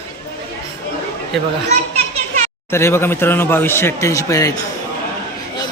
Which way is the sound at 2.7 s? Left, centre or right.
Centre.